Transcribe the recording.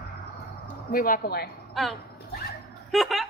We walk away. Oh.